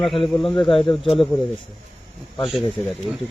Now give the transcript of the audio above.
আমরা খালি বললাম যে গাড়িটা জলে পড়ে গেছে, পাল্টে গেছে গাড়ি। এইটুকু।